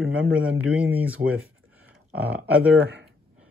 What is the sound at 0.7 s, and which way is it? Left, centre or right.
Speech, centre.